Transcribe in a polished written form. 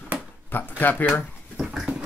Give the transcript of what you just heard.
Pop the cap here.